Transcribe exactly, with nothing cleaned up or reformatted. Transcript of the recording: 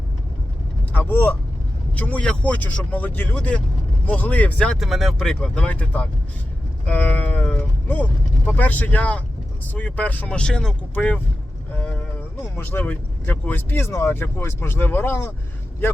Або чому я хочу, щоб молоді люди могли взяти мене в приклад. Давайте так. Е, ну, по-перше, я свою першу машину купив, е, ну, можливо, для когось пізно, а для когось, можливо, рано. Я